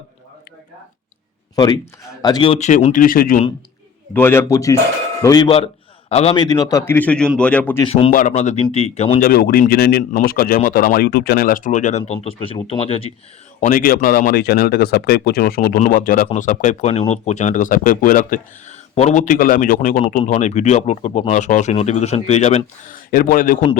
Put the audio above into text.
Sorry, আজকে হচ্ছে 29শে June 2025 রবিবার। আগামী দিন অর্থাৎ 30শে জুন 2025 সোমবার আপনাদের দিনটি কেমন যাবে অগ্রিম জেনে নিন। নমস্কার, জয় মাতার। আমার YouTube channel astrologer and তন্ত্র স্পেশাল উত্তম আছি। অনেকেই আপনারা আমার এই চ্যানেলটাকে সাবস্ক্রাইব করছেন, অসংখ্য ধন্যবাদ। যারা এখনও সাবস্ক্রাইব করেনি, অনুরোধ করছি চ্যানেলটাকে সাবস্ক্রাইব করে রাখতে। পরবর্তীকালে আমি যখনই কোনো নতুন ধরনের ভিডিও আপলোড করবো, আপনারা সরাসরি নোটিফিকেশন পেয়ে যাবেন। এরপরে দেখুন।